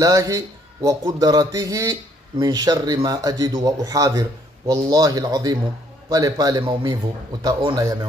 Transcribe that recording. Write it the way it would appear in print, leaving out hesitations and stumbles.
Wa qudratihi min sharri ma ajidu wa uhadhir. Wallahi alazim, pale pale maumivu utaona.